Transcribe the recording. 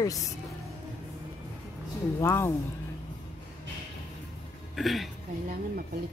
Wow. Kailangan mapalit.